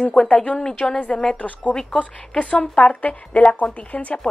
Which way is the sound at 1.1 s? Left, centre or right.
Centre.